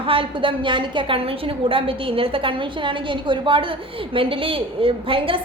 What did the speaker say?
മഹാത്ഭുതം, ഞാനിക്ക് ആ കൺവെൻഷന് കൂടാൻ പറ്റി. ഇന്നലത്തെ കൺവെൻഷൻ ആണെങ്കിൽ എനിക്ക് ഒരുപാട് മെന്റലി ഭയങ്കര.